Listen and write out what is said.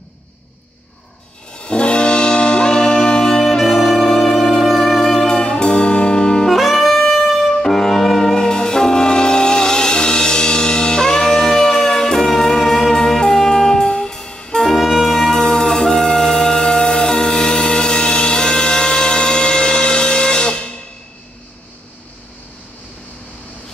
(no speech)